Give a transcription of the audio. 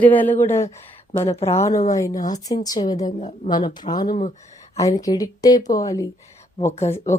వేళ కూడా మన ప్రాణం ఆయన ఆశించే విధంగా మన ప్రాణము ఆయనకి ఎడిక్ట్ అయిపోవాలి. ఒక.